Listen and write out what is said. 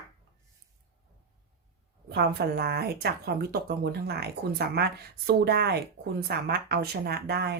ความฝันร้ายจากความวิตกกังวลทั้งหลาย คุณสามารถสู้ได้ คุณสามารถเอาชนะได้